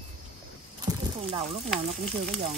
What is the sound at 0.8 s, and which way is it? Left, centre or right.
Snake, centre.